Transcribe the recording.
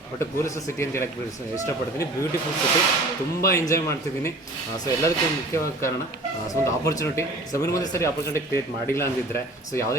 But coolest city ಅಂತ ಹೇಳಕ್ಕೆ ಇಷ್ಟಪಡ್ತೀನಿ. ಬ್ಯೂಟಿಫುಲ್ ಸಿಟಿ, ತುಂಬ ಎಂಜಾಯ್ ಮಾಡ್ತಿದ್ದೀನಿ. ಸೊ ಎಲ್ಲದಕ್ಕೂ ಮುಖ್ಯವಾದ ಕಾರಣ ಸೊ ಒಂದು ಆಪರ್ಚುನಿಟಿ. ಸಮೀರ್ ಮೋದಿ ಸರಿ ಆಪರ್ಚುನಿಟಿ ಕ್ರಿಯೇಟ್ ಮಾಡಿಲ್ಲ ಅಂದಿದ್ರೆ ಸೊ ಯಾವುದೇ.